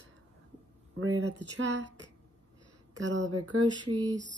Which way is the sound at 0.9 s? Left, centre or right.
Right.